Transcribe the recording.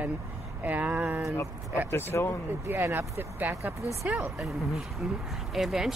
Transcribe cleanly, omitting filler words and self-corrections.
And up this hill and back up this hill, and eventually.